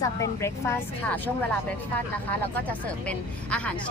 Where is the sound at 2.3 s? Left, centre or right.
Centre.